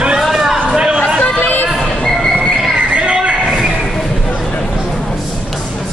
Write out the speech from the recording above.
That's good, Lee.